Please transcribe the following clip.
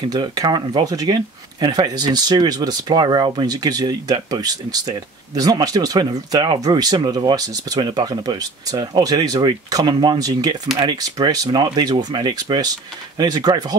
Into current and voltage again. And in fact, it's in series with a supply rail, means it gives you that boost instead. There's not much difference between them. They are very similar devices between a buck and a boost. So obviously these are very common ones you can get from AliExpress. I mean, these are all from AliExpress, and these are great for